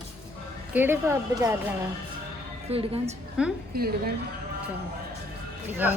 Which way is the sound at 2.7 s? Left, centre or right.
Right.